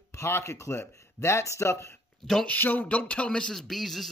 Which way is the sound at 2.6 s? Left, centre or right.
Left.